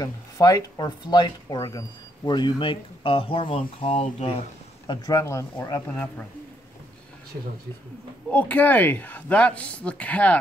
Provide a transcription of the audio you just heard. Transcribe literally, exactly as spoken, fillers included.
Fight or flight organ, where you make a hormone called uh, adrenaline or epinephrine. 肾上激素。 Okay, that's the cat.